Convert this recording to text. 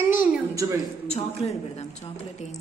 Chocolate పెడదాం. Chocolate ఏం?